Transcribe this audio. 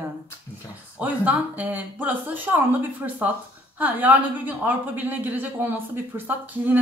Yani. İmkansız. O yüzden burası şu anda bir fırsat. Ha, yarın öbür gün Avrupa Birliği'ne girecek olması bir fırsat ki yine.